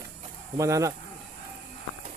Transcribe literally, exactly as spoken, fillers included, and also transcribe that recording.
Humanana.